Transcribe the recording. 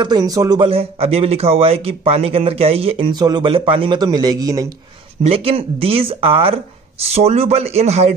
तो इनसॉल्युबल है, अभी अभी लिखा हुआ है कि पानी के अंदर क्या है, ये इनसॉल्युबल है, पानी में तो मिलेगी ही नहीं। लेकिन these are soluble in.